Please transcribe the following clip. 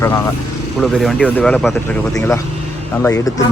இருக்காங்க. இவ்வளோ பெரிய வண்டி வந்து வேலை பார்த்துட்டு இருக்கு பார்த்தீங்களா. நல்லா எடுத்து.